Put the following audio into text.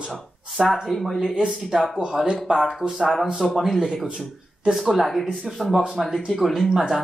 छ। साथै मैले यस किताबको हरेक पाठको सारांश पनि लेखेको छु। त्यसको लागि डिस्क्रिप्सन बक्समा लेखिएको लिङ्कमा जानु।